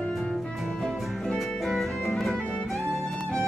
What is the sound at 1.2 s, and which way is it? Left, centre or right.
Music, centre.